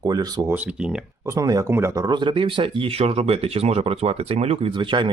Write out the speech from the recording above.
Колір свого світіння. Основний акумулятор розрядився, і що ж робити? Чи зможе працювати цей малюк від звичайної